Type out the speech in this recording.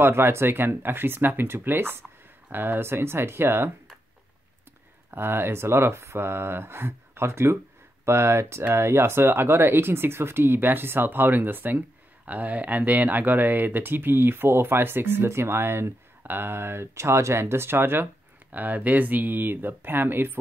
About right, so it can actually snap into place. So inside here is a lot of hot glue, but yeah, so I got a 18650 battery cell powering this thing, and then I got the TP4056 lithium ion charger and discharger. There's the PAM